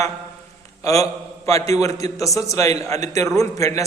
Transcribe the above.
पाठीवरती तसंच राहील आणि ते ऋण फेडण्यास.